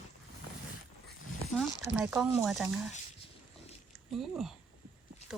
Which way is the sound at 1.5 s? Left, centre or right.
Centre.